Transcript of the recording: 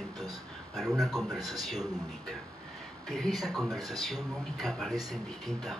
Para una conversación única. Desde esa conversación única aparecen distintas